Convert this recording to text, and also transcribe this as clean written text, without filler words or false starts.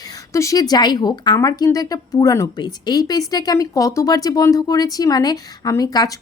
তো সে যাই হোক, আমার কিন্তু একটা পুরানো পেজ, এই পেজটাকে আমি কতবার যে বন্ধ করেছি, মানে আমি কাজ।